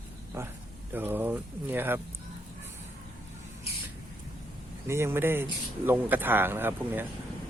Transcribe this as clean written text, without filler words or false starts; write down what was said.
เดี๋ยวเนี่ยครับ นี่ยังไม่ได้ลงกระถางนะครับ พวกเนี้ย